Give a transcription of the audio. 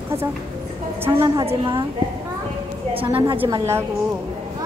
가자. 장난하지 마. 장난하지 말라고.